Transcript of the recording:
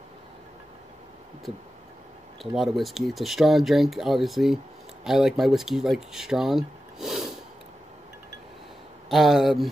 It's a lot of whiskey. It's a strong drink, obviously. I like my whiskey like strong.